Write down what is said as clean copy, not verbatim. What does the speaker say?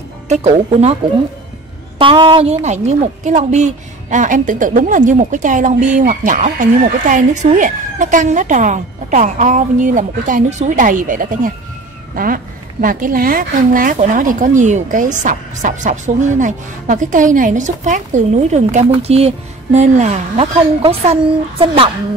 Cái củ của nó cũng to như thế này, như một cái lon bia. Em tưởng tượng đúng là như một cái chai lon bia hoặc nhỏ, hoặc là như một cái chai nước suối vậy. Nó căng, nó tròn o như là một cái chai nước suối đầy vậy đó cả nhà. Đó. Và cái lá, thân lá của nó thì có nhiều cái sọc sọc sọc xuống như thế này. Và cái cây này nó xuất phát từ núi rừng Campuchia nên là nó không có xanh xanh đậm.